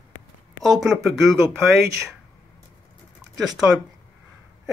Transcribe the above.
Open up a Google page, just type